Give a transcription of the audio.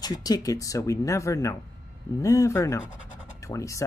Two tickets, so we never know. Never know. 27.